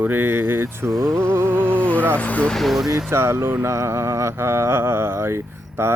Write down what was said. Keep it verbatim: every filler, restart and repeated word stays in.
করেছো রাষ্ট্র পরিচালনা হায়।